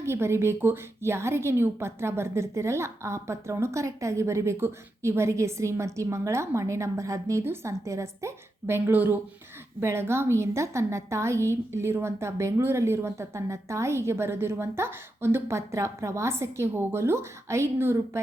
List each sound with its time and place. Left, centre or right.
0.0 s a woman's voice: right